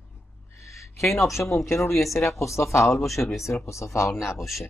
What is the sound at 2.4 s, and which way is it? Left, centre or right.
Speech, left.